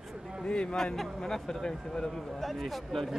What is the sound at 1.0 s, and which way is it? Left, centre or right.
Speech, centre.